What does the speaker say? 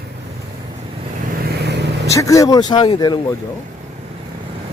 체크해 볼 사항이 되는 거죠.